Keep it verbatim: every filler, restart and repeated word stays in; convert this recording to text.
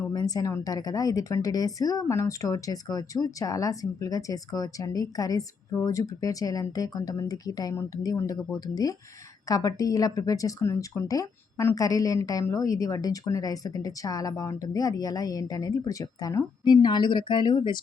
Women's అయినా ఉంటారు కదా. ఇది ట్వంటీ డేస్ మనం స్టోర్ చేసుకోవచ్చు. చాలా సింపుల్గా చేసుకోవచ్చు అండి. కర్రీస్ రోజు ప్రిపేర్ చేయాలంటే కొంతమందికి టైం ఉంటుంది, ఉండకపోతుంది. కాబట్టి ఇలా ప్రిపేర్ చేసుకుని ఉంచుకుంటే మనం కర్రీ లేని టైంలో ఇది వడ్డించుకుని రైస్తో తింటే చాలా బాగుంటుంది. అది ఎలా ఏంటి అనేది ఇప్పుడు చెప్తాను. నేను నాలుగు రకాలు వెజిటేబుల్స్.